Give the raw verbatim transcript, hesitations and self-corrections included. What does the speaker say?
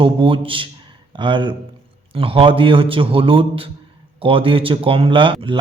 সবুজ, আর হ দিয়ে হচ্ছে হলুদ, ক দিয়ে হচ্ছে কমলা।